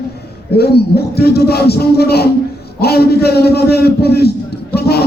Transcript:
এই মুক্তিযোদ্ধার সংগঠন আওয়ামী লীগের নেতাদের প্রতি যখন।